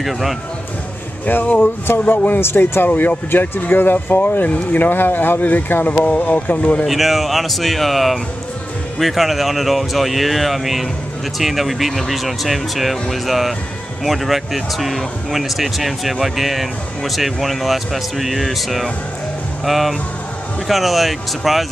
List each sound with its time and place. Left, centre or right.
0.0 s speech: centre
1.2 s speech: left
2.4 s speech: left
2.9 s speech: left
3.3 s speech: left
6.9 s speech: centre